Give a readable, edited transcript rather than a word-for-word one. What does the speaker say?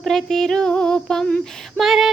ప్రతిరూపం.